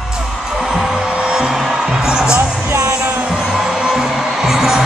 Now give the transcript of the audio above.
Go Tiana.